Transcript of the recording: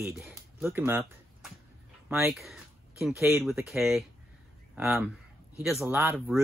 Look him up. Mike Kinkade with a K. He does a lot of